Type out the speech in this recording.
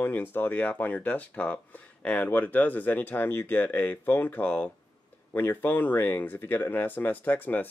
You install the app on your desktop, and what it does is anytime you get a phone call, when your phone rings, if you get an SMS text message,